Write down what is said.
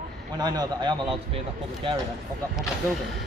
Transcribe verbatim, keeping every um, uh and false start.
When I know that I am allowed to be in that public area of that public building.